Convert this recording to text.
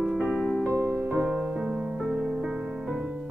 (no speech)